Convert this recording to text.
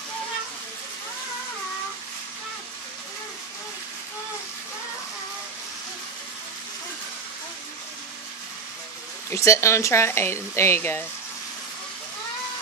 You're sitting on track, Aiden. There you go.